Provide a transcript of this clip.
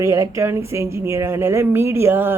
Electronics engineer, அதனால் media.